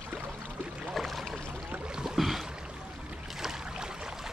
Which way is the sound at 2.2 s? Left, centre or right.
Centre.